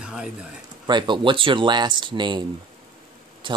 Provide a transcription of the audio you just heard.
Haidai. Right, but what's your last name? Tell